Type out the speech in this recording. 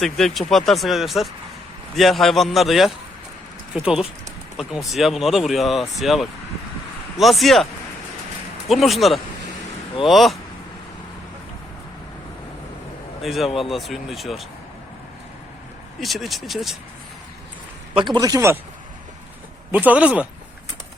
Direkt çöpe atarsak arkadaşlar diğer hayvanlar da yer. Kötü olur. Bakın o siyah bunlar da vuruyor ha. Siyah bak. Ulan siyah. Vurma şunlara. Oh. Ne güzel vallahi suyunu da içiyor. İçin için için için. Bakın burada kim var? Bunu tanıdınız mı?